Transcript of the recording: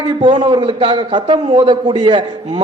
போனவர்களுக்காக கதம் ஓதக்கூடிய.